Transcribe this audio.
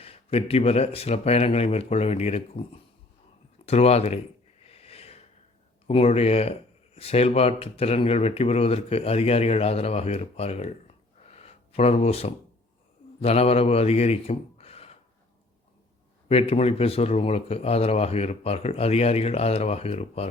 வெற்றி பெற சில பயணங்களை மேற்கொள்ள வேண்டியிருக்கும். திருவாதிரை, உங்களுடைய செயல்பாட்டு திறன்கள் வெற்றி பெறுவதற்கு அதிகாரிகள் ஆதரவாக இருப்பார்கள். புனர்பூசம், தனவரவு அதிகரிக்கும். வேற்றுமொழி பேசுபவர்கள் உங்களுக்கு ஆதரவாக இருப்பார்கள். அதிகாரிகள் ஆதரவாக இருப்பார்கள்.